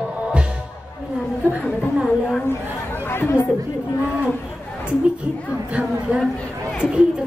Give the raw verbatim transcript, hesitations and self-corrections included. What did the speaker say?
เวลามันก็ผ่านมาตั้งนานแล้ว ทำไมเสด็จพี่อธิราชจึงไม่คิดก่อกรรมอีกล่ะจะพี่จะ